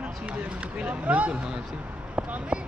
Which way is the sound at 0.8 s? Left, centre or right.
Right.